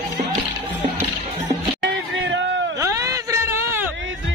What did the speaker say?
Jai Sriram.